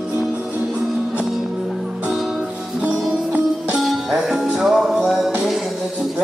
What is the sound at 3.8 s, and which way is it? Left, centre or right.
Music, centre.